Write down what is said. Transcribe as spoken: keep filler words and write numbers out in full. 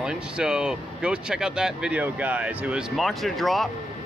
So go check out that video, guys. It was Monster Drop.